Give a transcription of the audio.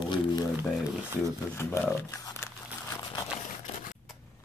We'll be right back. Let's see what this is about.